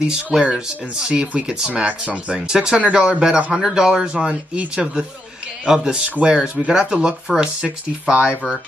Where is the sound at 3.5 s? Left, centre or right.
Centre.